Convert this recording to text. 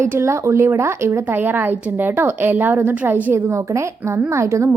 ആയിട്ടുള്ള ഉള്ളിവട ഇവിടെ തയ്യാറായിട്ടുണ്ട് കേട്ടോ. എല്ലാവരും ഒന്ന് ട്രൈ ചെയ്ത് നോക്കണേ. നന്നായിട്ടൊന്ന്.